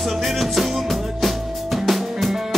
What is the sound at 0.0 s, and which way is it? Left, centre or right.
Music, centre.